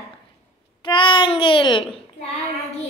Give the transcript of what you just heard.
Triangle.